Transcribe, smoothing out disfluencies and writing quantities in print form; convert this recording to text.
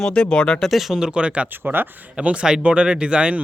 মধ্যে বর্ডারটাতে সুন্দর করে কাজ করা এবং সাইড বর্ডারের ডিজাইন।